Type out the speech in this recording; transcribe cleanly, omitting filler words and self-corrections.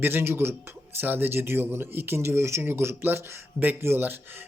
Birinci grup sadece diyor bunu. İkinci ve üçüncü gruplar bekliyorlar.